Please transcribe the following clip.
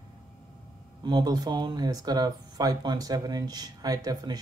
Mobile phone. It's got a 5.7 inch high definition.